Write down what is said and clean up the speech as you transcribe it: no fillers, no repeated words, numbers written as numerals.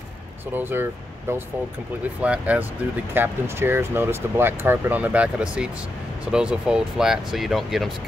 So those fold completely flat, as do the captain's chairs. Notice the black carpet on the back of the seats. So those will fold flat so you don't get them